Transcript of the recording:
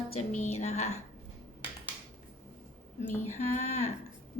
จะมีนะคะ มี 5